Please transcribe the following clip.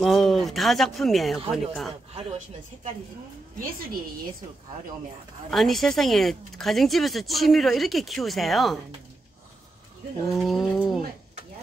다 작품이에요, 보니까. 가을에 오시면 색깔이 예술이에요, 예술. 가을에 오면 가을에. 아니, 세상에 가정집에서 취미로 이렇게 키우세요. 이거는 정말.